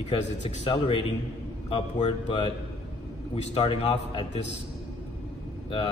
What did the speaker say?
Because it's accelerating upward, but we're starting off at this